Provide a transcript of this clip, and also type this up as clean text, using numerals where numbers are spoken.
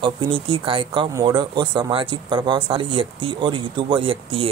अभिनेत्री, गायिका, मॉडल और सामाजिक प्रभावशाली व्यक्ति और यूट्यूबर व्यक्ति है।